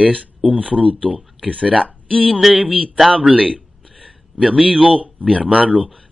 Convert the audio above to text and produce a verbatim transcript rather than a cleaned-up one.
Es un fruto que será inevitable. Mi amigo, mi hermano,